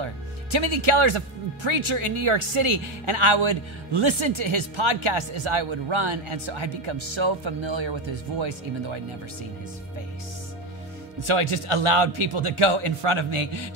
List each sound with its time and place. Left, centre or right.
0.0 s speech: right
11.1 s a man's voice: right